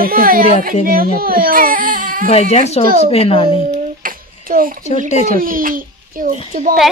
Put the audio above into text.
देखते पूरे आते कि नहीं आते। भाईजान सॉक्स पहना लें छोटे छोटे।